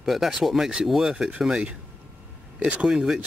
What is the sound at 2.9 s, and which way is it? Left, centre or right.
Speech, centre.